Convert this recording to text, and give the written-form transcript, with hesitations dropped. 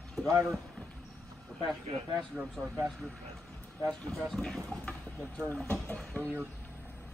Driver, or passenger, I'm sorry, passenger, passenger, passenger. Got turned earlier.